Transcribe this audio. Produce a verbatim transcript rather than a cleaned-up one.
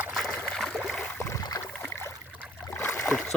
খুব।